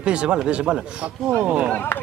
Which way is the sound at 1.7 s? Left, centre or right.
Left.